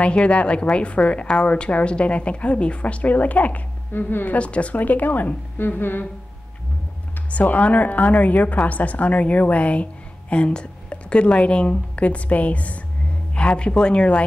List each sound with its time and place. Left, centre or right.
0.0 s a woman's voice: centre; by 4.4 s left
4.4 s a woman's voice: left
7.2 s a woman's voice: left